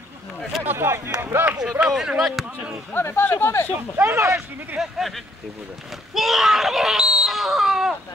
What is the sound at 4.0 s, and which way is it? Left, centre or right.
Speech, right.